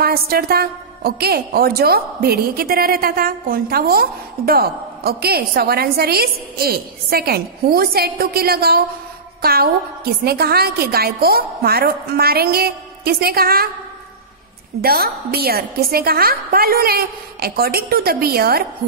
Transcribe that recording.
Master था। Okay, और जो भेड़िए की तरह रहता था, कौन था वो? Dog. Okay, so our answer is A. Second, who said to kill a cow? किसने कहा कि गाय को मारेंगे? किसने कहा? The bear. किसने कहा? भालू ने। According to the bear,